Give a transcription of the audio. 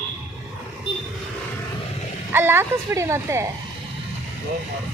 ಅಲ್ಲಿ ಹಾಕಿಸ್ಬಿಡಿ ಮತ್ತೆ.